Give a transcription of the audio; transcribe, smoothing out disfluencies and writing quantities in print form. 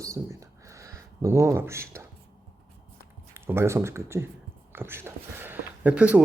습니다. 넘어갑시다. 마이너스 30겠지? 갑시다. fx.